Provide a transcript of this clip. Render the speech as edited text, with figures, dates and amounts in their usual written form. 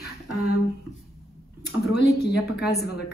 В ролике я показывала,